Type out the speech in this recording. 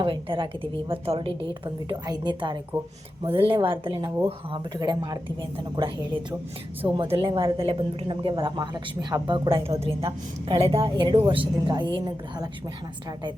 ನಾವು ಎಂಟರ್ ಆಗಿದ್ದೀವಿ. ಇವತ್ತು ಆಲ್ರೆಡಿ ಡೇಟ್ ಬಂದುಬಿಟ್ಟು 5ನೇ ತಾರೀಕು. ಮೊದಲನೇ ವಾರದಲ್ಲಿ ನಾವು ಬಿಡುಗಡೆ ಮಾಡ್ತೀವಿ ಅಂತಲೂ ಕೂಡ ಹೇಳಿದರು. ಸೊ ಮೊದಲನೇ ವಾರದಲ್ಲೇ ಬಂದುಬಿಟ್ಟು ನಮಗೆ ವರಮಹಾಲಕ್ಷ್ಮಿ ಹಬ್ಬ ಕೂಡ ಇರೋದ್ರಿಂದ ಕಳೆದ 2 ವರ್ಷದಿಂದ ಏನು ಗೃಹಲಕ್ಷ್ಮಿ ಹಣ ಸ್ಟಾರ್ಟ್ ಆಯಿತು.